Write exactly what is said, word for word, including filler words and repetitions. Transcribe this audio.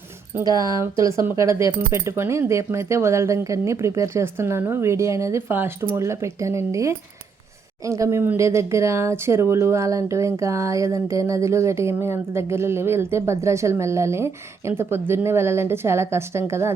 ఇంకా తులసమ్మ కాడ దీపం పెట్టుకొని దీపం అయితే వదలడానికి అన్నీ ప్రిపేర్ చేస్తున్నాను. వీడియో అనేది ఫాస్ట్ మోడ్లో పెట్టానండి. ఇంకా మేము ఉండే దగ్గర చెరువులు అలాంటివి ఇంకా ఏదంటే నదులు గట్రా ఏమీ అంత దగ్గరలో లేవు. వెళ్తే భద్రాచలం వెళ్ళాలి. ఇంత పొద్దున్నే వెళ్ళాలంటే చాలా కష్టం కదా.